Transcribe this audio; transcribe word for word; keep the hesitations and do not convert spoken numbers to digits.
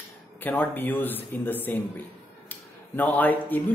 cannot be used in the same way. Now I able